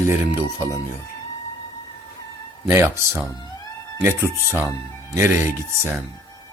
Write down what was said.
Ellerimde ufalanıyor. Ne yapsam, ne tutsam, nereye gitsem.